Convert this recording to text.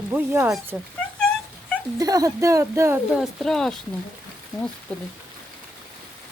Бояться. Да, страшно. Господи.